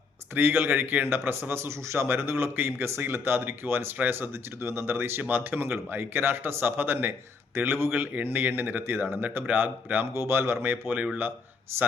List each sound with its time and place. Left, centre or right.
0.3 s a man's voice: right
10.2 s a man's voice: right